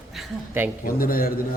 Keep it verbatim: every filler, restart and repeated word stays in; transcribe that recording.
Thank you. ಒಂದಿನ, ಎರಡು ದಿನ.